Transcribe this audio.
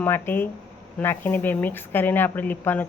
માટી નાખીને બે મિક્સ કરીને આપણે લીપવાનું.